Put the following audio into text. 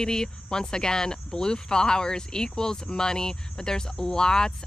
Once again, blue flowers equals money, but there's lots